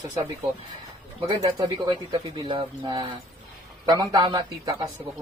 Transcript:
So sabi ko, maganda, sabi ko kay Tita PB Love na tamang-tama, Tita, kasi.